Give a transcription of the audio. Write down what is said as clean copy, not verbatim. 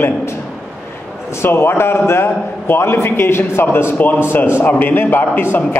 So what are the qualifications of the sponsors அப்படின்னு baptism.